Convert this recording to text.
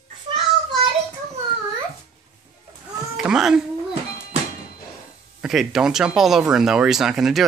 Crow, buddy, come on. Come on. Okay, don't jump all over him, though, or he's not going to do